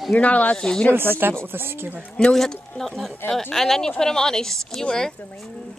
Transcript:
You're not allowed to. We don't trust you. Stab it with a skewer. No, we have to. No, no. And then you put them on a skewer.